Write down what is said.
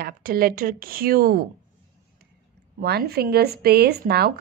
Capital letter Q. One finger space. Now